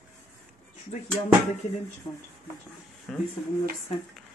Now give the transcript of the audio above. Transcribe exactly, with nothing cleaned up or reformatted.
Şuradaki yanlardakilerini çıkartacağım acaba. Neyse bunları sen.